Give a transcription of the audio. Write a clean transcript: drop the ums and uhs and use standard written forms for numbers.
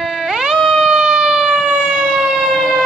(no speech)